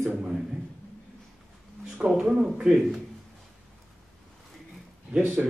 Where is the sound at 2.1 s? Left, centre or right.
Centre.